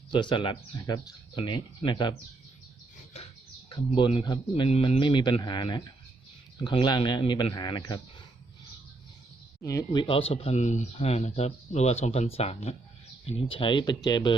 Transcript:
ตัวสลัดนะครับตัวนี้นะครับ ข้างบนครับมันไม่มีปัญหานะ ข้างล่างเนี้ยมีปัญหานะครับ นี่ Vios 2005นะครับหรือว่า2003นะอันนี้ใช้ประแจเบอร์